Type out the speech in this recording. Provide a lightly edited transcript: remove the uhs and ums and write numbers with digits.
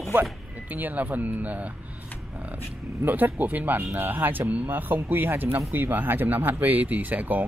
Cũng vậy, tuy nhiên là phần nội thất của phiên bản 2.0Q, 2.5Q và 2.5 HV thì sẽ có.